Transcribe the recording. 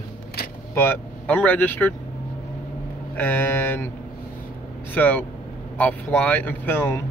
But I'm registered, and so I'll fly and film.